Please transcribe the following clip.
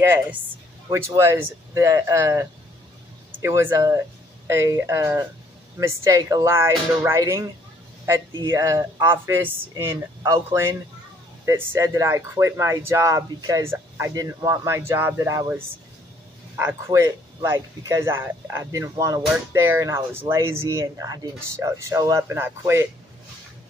BS, which was it was a mistake, a lie in the writing at the office in Oakland that said that I quit my job because I didn't want my job, that I quit like because I didn't want to work there and I was lazy and I didn't show up and I quit.